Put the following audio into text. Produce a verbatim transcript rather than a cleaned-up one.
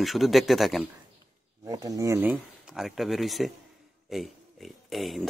শুধু দেখতে থাকেন। এটা নিয়ে নেই, আরেকটা বেরোইছে, এই এই এই।